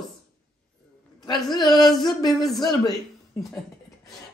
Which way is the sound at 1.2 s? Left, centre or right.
Centre.